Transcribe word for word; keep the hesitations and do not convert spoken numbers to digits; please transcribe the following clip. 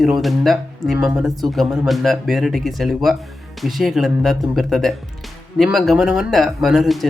ಇರುವುದರಿಂದ ನಿಮ್ಮ ಮನಸ್ಸು ಗಮನವನ್ನು ಬೇರೆಡೆಗೆ ಸೆಳೆಯುವ ವಿಷಯಗಳಿಂದ ತುಂಬಿರ್ತದೆ. ನಿಮ್ಮ ಗಮನವನ್ನು ಮನೋರಂಜನೆ.